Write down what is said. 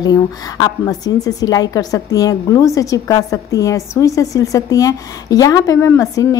रही हूँ। आप मशीन से सिलाई कर सकती हैं, ग्लू से चिपका सकती हैं, सुई से सिल सकती हैं। यहाँ पे मैं मशीन